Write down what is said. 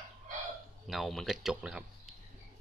เงาเหมือนกระจกเลยครับ